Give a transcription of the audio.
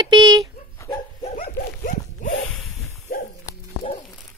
Pepi.